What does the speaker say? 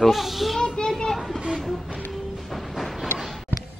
Terus.